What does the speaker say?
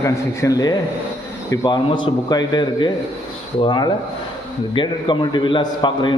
கன்ஸ்ட்ரக்ஷன்லேயே இப்போ almost book ஆகிட்டே இருக்குது. ஸோ அதனால் இந்த gated community villas பார்க்குறீங்க.